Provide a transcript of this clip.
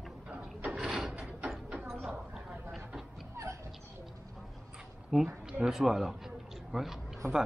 嗯，人出来了，来，看饭。